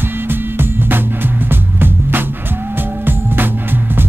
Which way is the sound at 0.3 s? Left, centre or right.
Right.